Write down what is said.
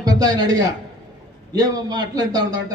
పెద్ద ఆయన అడిగా, ఏమమ్మా అట్లంటా ఉంటా అంటే.